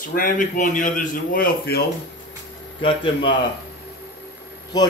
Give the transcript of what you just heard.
Ceramic one, the other's an oil field. Got them plugged.